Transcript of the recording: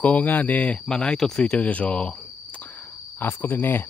こう側で、まあ、ライトついてるでしょう。あそこでね、